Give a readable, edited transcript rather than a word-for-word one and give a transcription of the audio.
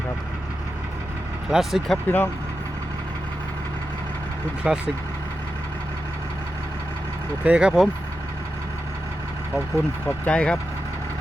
ครับ คลาสสิกครับพี่น้อง คุณคลาสสิก โอเคครับผม ขอบคุณขอบใจครับ